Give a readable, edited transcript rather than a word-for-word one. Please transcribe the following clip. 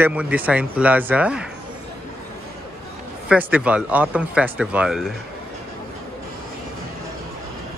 Dongdaemun Design Plaza Festival, Autumn Festival.